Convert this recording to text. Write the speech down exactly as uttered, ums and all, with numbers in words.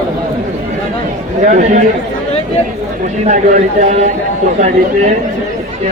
कृषी कृषी नागेवाडीच्या सोसायटीचे.